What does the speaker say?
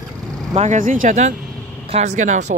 Magazinchadan qarzga narsa.